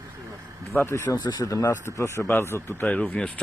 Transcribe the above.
2017, proszę bardzo, tutaj również.